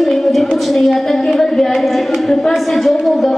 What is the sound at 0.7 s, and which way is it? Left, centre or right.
A woman's voice, centre.